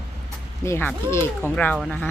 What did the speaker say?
นี่ค่ะพี่เอกของเรานะคะ